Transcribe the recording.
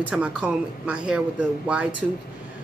Every time I comb my hair with the wide tooth.